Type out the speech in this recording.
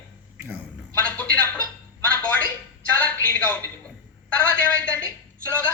అవును. మనం పుట్టినప్పుడు మన బాడీ చాలా క్లీన్ గా ఉంటుంది. తర్వాత ఏమైందండి, స్లోగా.